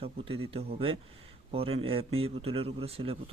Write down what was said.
পুঁতে দিতে হবে। পরে মেয়ে পুতুলের উপরে ছেলে পুতুল।